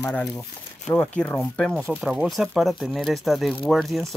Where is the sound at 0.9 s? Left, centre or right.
Left.